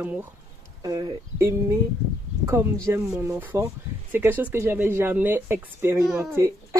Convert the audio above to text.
Amour, aimer comme j'aime mon enfant, c'est quelque chose que j'avais jamais expérimenté.